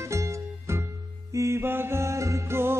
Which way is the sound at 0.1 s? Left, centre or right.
Right.